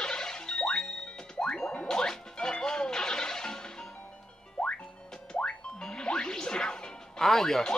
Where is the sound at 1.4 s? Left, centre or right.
Centre.